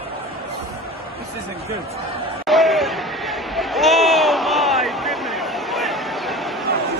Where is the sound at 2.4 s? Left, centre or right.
Centre.